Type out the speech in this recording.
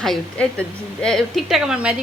এই তো ঠিকঠাক আমার ম্যাজিক।